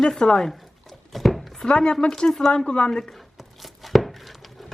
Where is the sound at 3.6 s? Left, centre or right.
Centre.